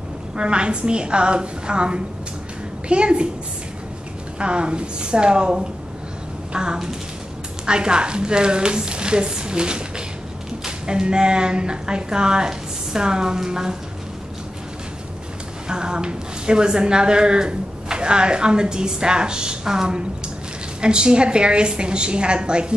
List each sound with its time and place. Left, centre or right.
0.4 s a woman's voice: right
4.4 s a woman's voice: right
15.7 s a woman's voice: right